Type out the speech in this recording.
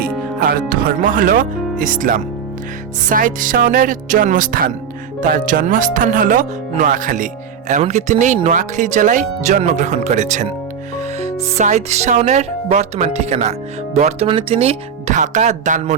আর ধর্ম হলো ইসলাম। সাঈদ শাওনের জন্মস্থান, তার জন্মস্থান হলো নোয়াখালী, এমনকি তিনি নোয়াখালী জেলায় জন্মগ্রহণ করেছেন। সাঈদ শাওনের বর্তমান ঠিকানা, বর্তমানে তিনি ঢাকা।